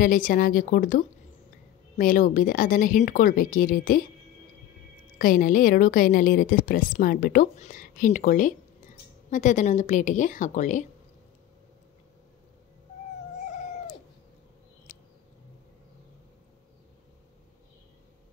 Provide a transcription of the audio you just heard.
ಚೆನ್ನಾಗಿ ಕುಡಿದು ಮೇಲೆ ಉಬ್ಬಿದೆ. ಅದನ್ನು ಹಿಂಡ್ಕೊಳ್ಬೇಕು ಈ ರೀತಿ ಕೈನಲ್ಲಿ, ಎರಡೂ ಕೈನಲ್ಲಿ ಈ ರೀತಿ ಪ್ರೆಸ್ ಮಾಡಿಬಿಟ್ಟು ಹಿಂಡ್ಕೊಳ್ಳಿ. ಮತ್ತು ಅದನ್ನೊಂದು ಪ್ಲೇಟಿಗೆ ಹಾಕ್ಕೊಳ್ಳಿ.